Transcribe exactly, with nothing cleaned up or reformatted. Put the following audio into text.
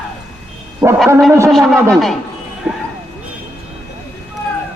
ఒక్క నిమిషం ఉన్నది.